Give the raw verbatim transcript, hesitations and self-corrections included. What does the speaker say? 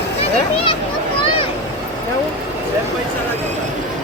હે? કેવું?